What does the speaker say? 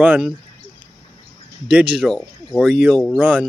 Run digital, or you'll run